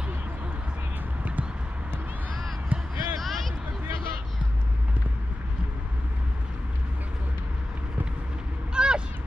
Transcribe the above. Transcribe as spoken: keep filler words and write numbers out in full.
Aš!